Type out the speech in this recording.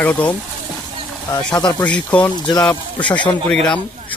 স্বাগতম। সাঁতার প্রশিক্ষণ, জেলা প্রশাসন কুড়িগ্রাম।